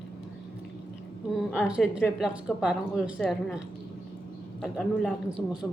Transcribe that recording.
Yung acid reflux ko parang ulcer na. Pag ano, laging sumusobra.